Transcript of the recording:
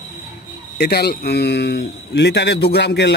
এটা লিটারে 2 গ্রামকে।